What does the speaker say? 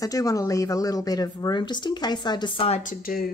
I do want to leave a little bit of room just in case I decide to do